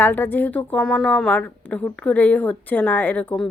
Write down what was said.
জালটা যেহেতু কমানো আমার হুট করেই হচ্ছে না, এরকম।